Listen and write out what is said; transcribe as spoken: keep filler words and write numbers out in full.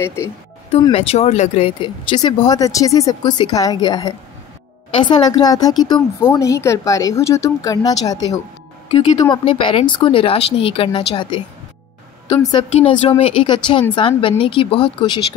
थे। तुम मैच्योर लग रहे थे, जिसे बहुत अच्छे से सब कुछ सिखाया गया है। ऐसा लग रहा था कि तुम वो नहीं कर पा रहे हो जो तुम करना चाहते हो, क्योंकि तुम अपने पेरेंट्स को निराश नहीं करना चाहते। तुम सबकी नज़रों में एक अच्छा इंसान बनने की बहुत कोशिश।